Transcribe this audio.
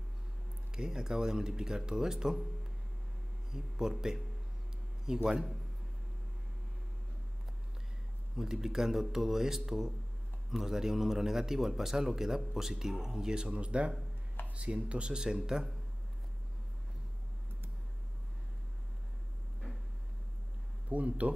Okay, acabo de multiplicar todo esto y por P igual, multiplicando todo esto nos daría un número negativo, al pasarlo queda positivo y eso nos da 160.